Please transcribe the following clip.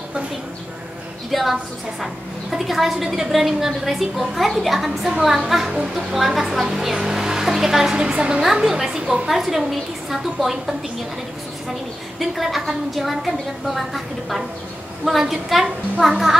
Penting di dalam kesuksesan. Ketika kalian sudah tidak berani mengambil resiko, kalian tidak akan bisa melangkah untuk langkah selanjutnya. Ketika kalian sudah bisa mengambil resiko, kalian sudah memiliki satu poin penting yang ada di kesuksesan ini. Dan kalian akan menjalankan dengan melangkah ke depan, melanjutkan langkah.